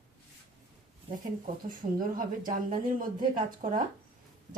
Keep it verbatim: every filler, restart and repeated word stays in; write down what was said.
দেখেন কত সুন্দর হবে, জামদানির মধ্যে কাজ করা।